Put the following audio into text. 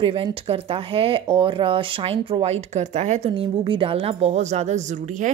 Prevent करता है और शाइन प्रोवाइड करता है, तो नींबू भी डालना बहुत ज़्यादा ज़रूरी है।